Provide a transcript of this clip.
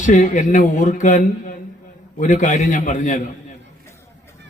എന്നെ ഓർക്കാൻ ഒരു കാര്യം ഞാൻ പറഞ്ഞുതരാം.